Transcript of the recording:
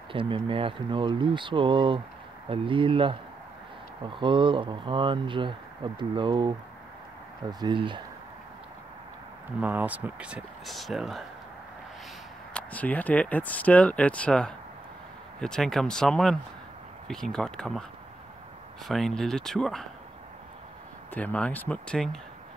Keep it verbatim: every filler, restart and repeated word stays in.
Kan jeg mærke noget lysrød og lilla og rød og orange og blå og hvid. Meget smukt sted. Så ja, det er et sted, et, uh, jeg tænker om sommeren, vi kan godt komme for en lille tur. Det er mange smukke ting.